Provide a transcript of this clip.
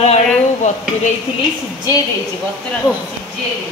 ଆଳୁ ବତୁରେଇଥିଲି, ସିଝେଇ ଦେଇଛି, ବତୁରା ସିଝେଇ।